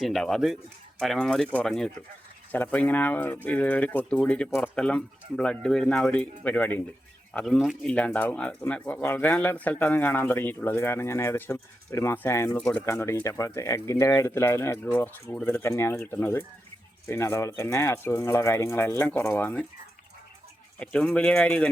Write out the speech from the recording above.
ഉണ്ടാവും. അത് പരമാവധി കുറഞ്ഞ് കിട്ടും. ചിലപ്പോൾ ഇങ്ങനെ ഇത് ഒരു കൊത്തുകൂടിയിട്ട് പുറത്തെല്ലാം ബ്ലഡ് വരുന്ന ആ ഒരു പരിപാടിയുണ്ട്, അതൊന്നും ഇല്ലാണ്ടാവും. അത് വളരെ നല്ല റിസൾട്ടാണ് കാണാൻ തുടങ്ങിയിട്ടുള്ളത്. കാരണം ഞാൻ ഏകദേശം ഒരു മാസം ആയുള്ളൂ കൊടുക്കാൻ തുടങ്ങിയിട്ട്. അപ്പോൾ എഗ്ഗിന്റെ കാര്യത്തിലായാലും എഗ്ഗ് കുറച്ച് കൂടുതൽ തന്നെയാണ് കിട്ടുന്നത്. പിന്നെ അതുപോലെ തന്നെ അസുഖങ്ങളോ കാര്യങ്ങളോ എല്ലാം കുറവാണ്. ഏറ്റവും വലിയ കാര്യം ഇത്.